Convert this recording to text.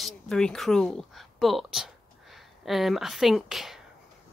Very cruel, but I think.